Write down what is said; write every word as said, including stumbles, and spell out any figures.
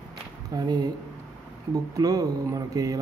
కానీ బుక్లో మనకి.